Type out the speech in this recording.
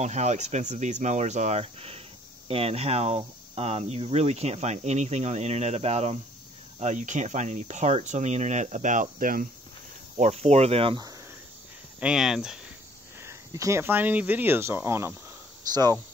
On how expensive these mowers are and how you really can't find anything on the internet about them. You can't find any parts on the internet about them or for them, and you can't find any videos on them. So.